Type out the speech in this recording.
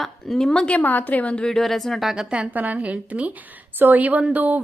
ನಿಮಗೆ ಮಾತ್ರ ಈ ಒಂದು ವಿಡಿಯೋ ರೆಸೊನೇಟ್ ಆಗುತ್ತೆ ಅಂತ ನಾನು ಹೇಳ್ತೀನಿ. ಸೊ ಈ ಒಂದು.